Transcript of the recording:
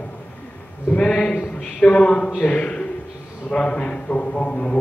За мен е изключителна чест, че се събрахме толкова много.